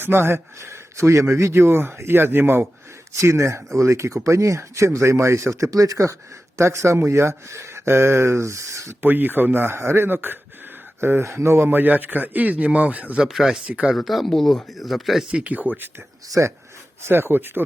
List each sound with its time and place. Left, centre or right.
0.0 s speech: right
3.2 s speech: right
9.0 s a man's voice: right
13.2 s speech: centre
13.7 s speech: centre
13.9 s speech: centre; by 15.9 s right
16.4 s a man's voice: right